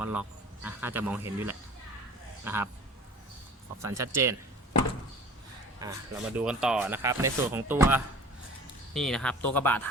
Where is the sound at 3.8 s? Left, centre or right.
Centre.